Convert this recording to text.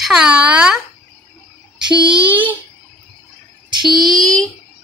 ठ, ठी, ठी।